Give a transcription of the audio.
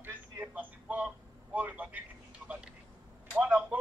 Bapesi ye passeport oyo babengi diplomatique. Mwana.